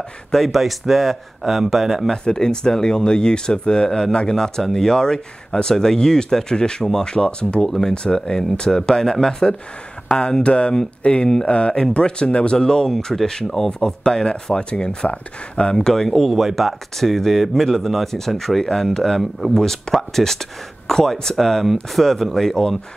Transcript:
They based their bayonet method, incidentally, on the use of the naginata and the yari. So they used their traditional martial arts and brought them into bayonet method. And in Britain, there was a long tradition of bayonet fighting, in fact, going all the way back to the middle of the 19th century, and was practiced quite fervently on